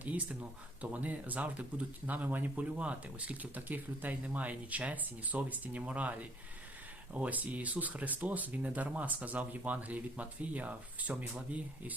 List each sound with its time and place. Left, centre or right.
0.0 s speech: right